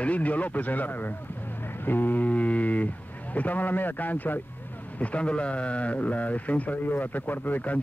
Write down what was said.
El Indio López en el arco. Y estaba en la media cancha, estando la defensa de ellos a tres cuartos de cancha.